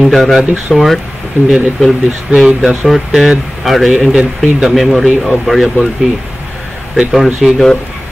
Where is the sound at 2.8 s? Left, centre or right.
Centre.